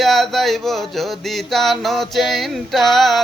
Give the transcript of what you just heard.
যাইব যদি টানো চেইনটা।